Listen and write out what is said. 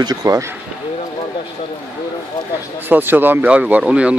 Çocuk var. Saz çalan bir abi var. Onun yanına.